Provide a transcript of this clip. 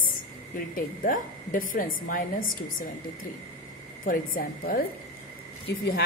You'll take the difference minus 273. For example, if you have